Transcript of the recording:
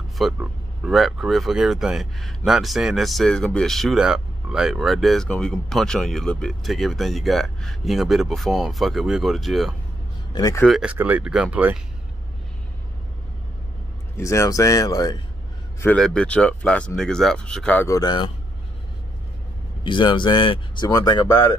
Fuck the rap career, fuck everything. Not saying necessarily it's gonna be a shootout. Like right there, it's gonna be gonna punch on you a little bit. Take everything you got. You ain't gonna be able to perform. Fuck it, we'll go to jail. And it could escalate the gunplay. You see what I'm saying? Like, fill that bitch up, fly some niggas out from Chicago down. You see what I'm saying? See, one thing about it,